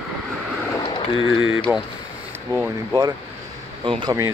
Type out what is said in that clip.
E bom, vou indo embora. É um caminho.